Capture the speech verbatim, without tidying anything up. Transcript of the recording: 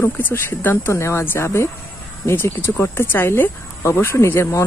কিছু সিদ্ধান্ত নেওয়া যাবে। নিজে কিছু করতে চাইলে অবশ্যই নিজের মন।